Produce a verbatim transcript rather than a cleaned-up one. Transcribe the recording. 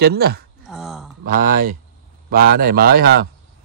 chín nè. Ờ. Hai, ba này mới ha.